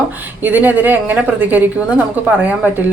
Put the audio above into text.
ഇതിനെതിരെ എങ്ങനെ പ്രതികരിക്കുമെന്ന് നമുക്ക് പറയാൻ പറ്റില്ല.